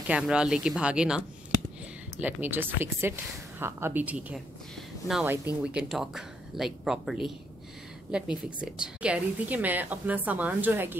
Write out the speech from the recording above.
Camera लेके भागे ना। Let me just fix it. हाँ, अभी ठीक है। Now I think we can talk like properly. Let me fix it. कह रही थी कि मैं अपना सामान जो है कि